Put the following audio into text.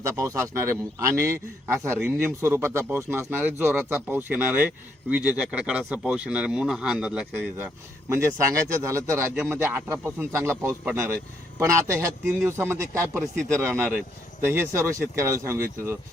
पाऊस असणार आहे आणि असा रिमझिम स्वरूपाचा पाऊस नसणार आहे, जोराचा पाऊस येणार आहे, विजेच्या कडकडाचा पाऊस येणार आहे. म्हणून हा अंदाज लक्षात घ्यायचा. म्हणजे सांगायचं झालं तर राज्यामध्ये 18पासून चांगला पाऊस पडणार आहे. पण आता ह्या 3 दिवसामध्ये काय परिस्थिती राहणार आहे, तर हे सर्व शेतकऱ्याला सांगू इच्छितो.